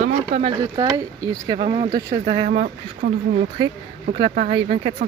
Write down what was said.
Vraiment pas mal de taille, et parce qu'il y a vraiment d'autres choses derrière moi que je compte vous montrer. Donc là pareil, 24